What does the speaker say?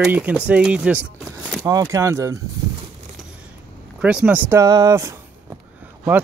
Here you can see just all kinds of Christmas stuff. Lots.